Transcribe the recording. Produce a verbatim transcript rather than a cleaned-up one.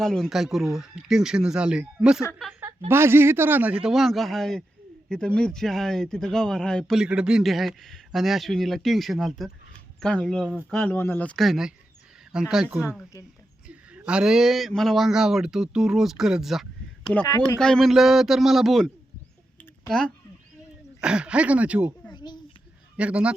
कालवण काय करू, टेन्शन आलंय. मस्त भाजी इथं राहणार, इथं वांगा आहे, इथं मिरची आहे, तिथं गवार आहे, पलीकडे भेंडी आहे. आणि अश्विनीला टेन्शन आलं तर कालवण कालवणालाच काय नाही आणि काय करू. अरे मला वांगा आवडतो, तू रोज करत जा. तुला कोण काय म्हणलं तर मला बोल. का आहे का ना चिव एकदा ना.